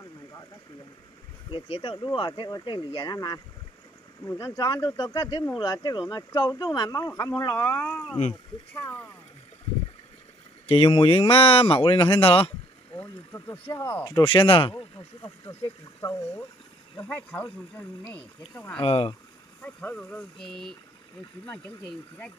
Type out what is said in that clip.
Giờ chỉ tao đua thế ô tên lùi nó mà. Mù con chó tôi tao có thứ mù là tôi rồi mà trâu tôi mà máu không muốn lo. Chỉ dùng mù những má mà ô lên nó thế nào đó. Trâu xiên ta. Ờ.